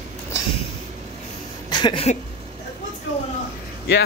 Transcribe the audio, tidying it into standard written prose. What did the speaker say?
What's going on? Yeah.